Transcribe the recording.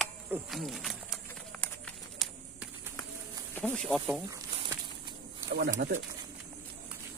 Oh, si Otong. Wadahna teh.